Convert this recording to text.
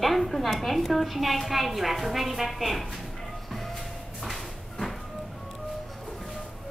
ランプが点灯しない階には止まりません。